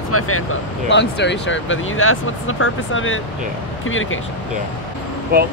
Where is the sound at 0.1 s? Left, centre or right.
Left.